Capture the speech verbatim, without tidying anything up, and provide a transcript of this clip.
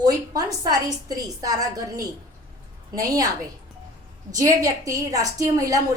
કોઈ પણ સારી સ્ત્રી સારા ઘરની નહીં આવે. જે વ્યક્તિ રાષ્ટ્રીય મહિલા મોરચા.